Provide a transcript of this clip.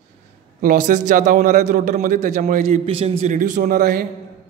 Losses जादा होणार आहेत रोटरमध्ये, त्याच्यामुळे याची इफिशियन्सी रिड्यूस होणार आहे.